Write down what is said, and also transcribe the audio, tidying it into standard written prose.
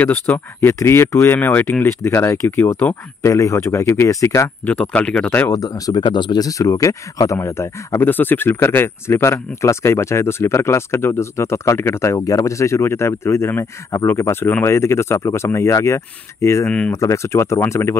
दोस्तों ये 3A 2A में वेटिंग लिस्ट दिखा रहा है क्योंकि वो तो पहले ही हो चुका है, क्योंकि एसी का जो तत्काल टिकट होता है वो सुबह का 10 बजे से शुरू होकर खत्म हो जाता है। अभी दोस्तों सिर्फ स्लीपर क्लास का ही बचा है। तो स्लीपर क्लास का जो तत्काल टिकट होता है वो 11 बजे से शुरू हो जाता है। अभी थोड़ी देर में आप लोग के पास शुरू होने वाला है। ये देखिए दोस्तों आप लोग के सामने ये आ गया, ये मतलब 174 174।